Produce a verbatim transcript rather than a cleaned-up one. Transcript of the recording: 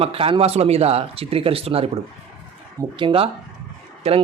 కాన్వాసుల మీద చిత్రీకరిస్తున్నారు ఇప్పుడు. ముఖ్యంగా తెలంగాణ.